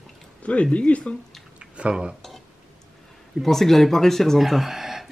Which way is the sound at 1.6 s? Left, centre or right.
Right.